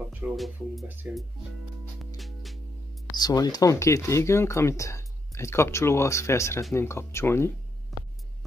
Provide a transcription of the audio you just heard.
Kapcsolóról fogunk beszélni. Szóval itt van két égőnk, amit egy kapcsolóval fel szeretnénk kapcsolni.